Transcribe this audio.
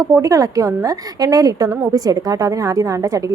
പൊടികളൊക്കെ ഒന്ന് എണ്ണയിലിട്ടൊന്ന് മൂപ്പിച്ചെടുക്കാം കേട്ടോ. അതിനാദ്യം നാണ്ട ചട്ടിയിൽ.